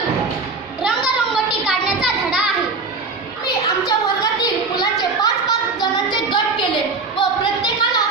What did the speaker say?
रंगरंगोटी काढण्याचा धडा आहे. आम्ही आमच्या वर्गातील मुलांचे 5-5 जणांचे गट केले व प्रत्येकाला.